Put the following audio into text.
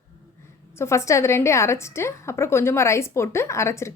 So first அது ரெண்டையும் அரைச்சிட்டு அப்புறம் கொஞ்சமாக ரைஸ் போட்டு அரைச்சிருக்கேன்.